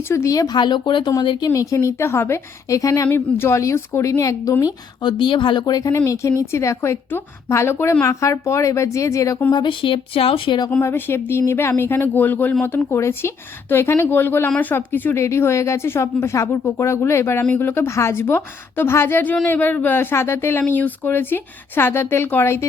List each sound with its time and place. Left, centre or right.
0.1 s speech: left
1.5 s speech: left
3.1 s speech: left
5.0 s speech: left
6.1 s speech: left
9.5 s speech: left
10.8 s speech: left